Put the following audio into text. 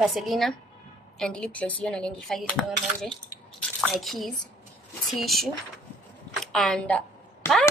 Vaselina and lip gloss iyona le ngiyifakile njengamanje. My keys, tissue and.